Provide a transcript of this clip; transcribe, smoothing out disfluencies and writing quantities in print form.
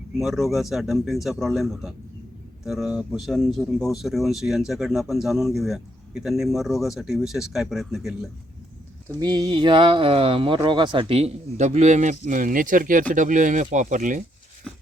मर रोगाचा डम्पिंगचा प्रॉब्लेम होता, तर भूषण भाऊ सूर्यवंशी यांच्याकडनं आपण जाणून घेऊया की त्यांनी मर रोगासाठी विशेष काय प्रयत्न केलेला आहे. तर मी या मर रोगासाठी WMF nature केअरचे WMF वापरले.